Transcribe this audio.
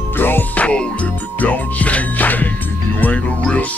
Don't fold if it don't change, change. Then you ain't a real.